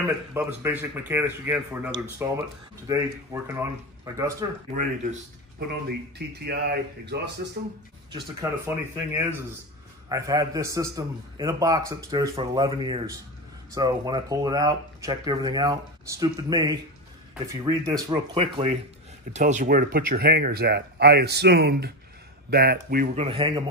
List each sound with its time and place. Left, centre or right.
0.0 s speech: centre
5.9 s speech: right
8.1 s speech: centre